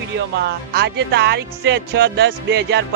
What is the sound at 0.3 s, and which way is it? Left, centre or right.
Speech, right.